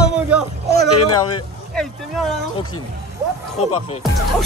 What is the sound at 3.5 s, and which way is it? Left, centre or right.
Speech, centre.